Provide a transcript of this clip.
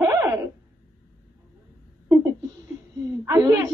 Hey. I can't.